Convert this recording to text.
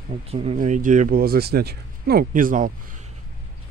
Вот у меня идея была заснять. Ну, не знал.